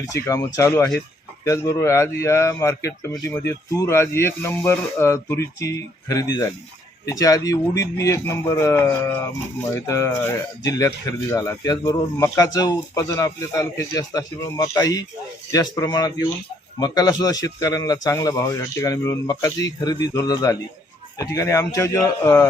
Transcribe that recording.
ची कामं चालू आहेत. त्याचबरोबर आज या मार्केट कमिटीमध्ये तूर आज एक नंबर तुरीची खरेदी झाली. त्याच्या आधी उडीद बी एक नंबर इथं जिल्ह्यात खरेदी झाला. त्याचबरोबर मकाचं उत्पादन आपल्या तालुक्यात जास्त असल्यामुळे मकाही जास्त प्रमाणात येऊन मकाला सुद्धा शेतकऱ्यांना चांगला भाव या ठिकाणी मिळून मकाची खरेदी जोरदार झाली. त्या ठिकाणी आमच्या ज्या